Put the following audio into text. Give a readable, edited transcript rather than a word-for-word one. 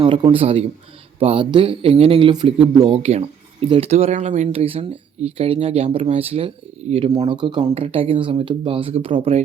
അവരെ കൊണ്ട് സാധിക്കും. അപ്പോൾ അത് എങ്ങനെയെങ്കിലും ഫ്ലിക്ക് ബ്ലോക്ക് ചെയ്യണം. ഇതെടുത്ത് പറയാനുള്ള മെയിൻ റീസൺ, ഈ കഴിഞ്ഞ ഗ്യാമ്പർ മാച്ചിൽ ഈ ഒരു Monaco counter attack ചെയ്യുന്ന സമയത്ത് ബാഴ്സക്ക് പ്രോപ്പറായിട്ട്